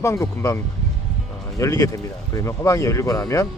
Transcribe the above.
화방도 금방 열리게 됩니다. 그러면 화방이 열리고 나면.